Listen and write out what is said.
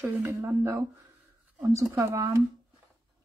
Schön in Landau und super warm.